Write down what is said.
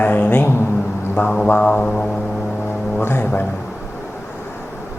นิ่งเบาๆได้ไป